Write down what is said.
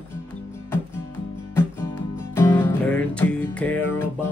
Learn to care about.